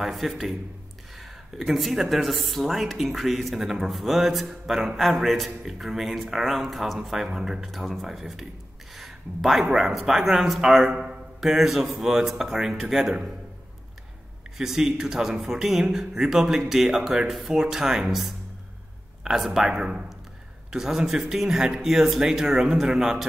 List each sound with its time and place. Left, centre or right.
0.0 s speech: centre
1.6 s speech: centre
8.9 s a sound: centre
9.8 s speech: centre
14.6 s speech: centre